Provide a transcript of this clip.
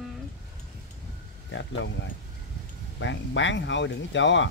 Chết luôn rồi. Bán thôi đừng có cho.